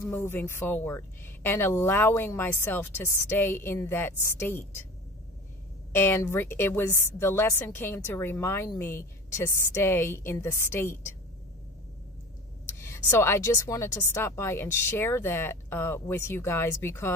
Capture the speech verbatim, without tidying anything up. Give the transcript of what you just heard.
Moving forward and allowing myself to stay in that state. And re- it was, the lesson came to remind me to stay in the state. So I just wanted to stop by and share that uh, with you guys because.